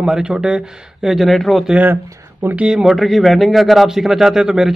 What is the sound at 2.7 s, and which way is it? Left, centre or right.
Speech, centre.